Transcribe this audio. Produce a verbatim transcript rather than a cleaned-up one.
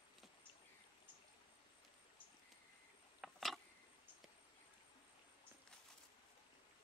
(no speech)